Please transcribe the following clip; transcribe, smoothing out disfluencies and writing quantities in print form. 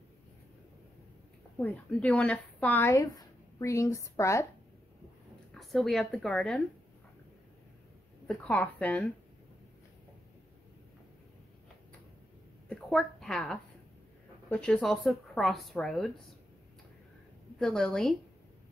I'm doing a 5 reading spread. So we have the garden, the coffin, the cork path, which is also crossroads, the lily,